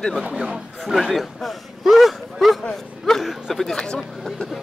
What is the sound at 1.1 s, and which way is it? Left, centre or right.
Speech, centre.